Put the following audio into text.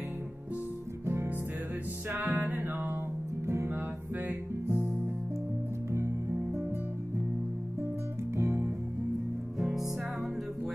Still it's shining on my face. Sound of